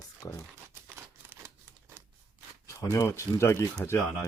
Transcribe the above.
전혀 짐작이 가지 않아요.